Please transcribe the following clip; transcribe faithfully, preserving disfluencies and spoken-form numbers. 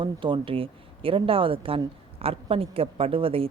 முன் தோன்றி இரண்டாவது கண் அர்ப்பணிக்கப்படுவதை.